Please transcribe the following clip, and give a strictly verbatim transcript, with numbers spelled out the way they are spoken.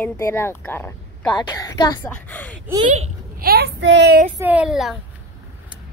Entera cara, ca- casa. Y este es el.